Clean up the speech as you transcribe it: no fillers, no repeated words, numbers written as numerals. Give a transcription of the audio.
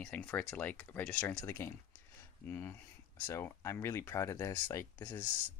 Anything for it to like register into the game. So I'm really proud of this. Like, this is